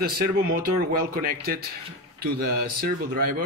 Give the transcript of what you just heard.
The servo motor well connected to the servo driver.